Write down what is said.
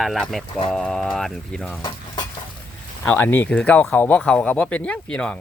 รับแม่ก่อนพี่น้อง เอาอันนี้คือเก่าเขาบ่เขาก็บ่เป็นหยังพี่น้อง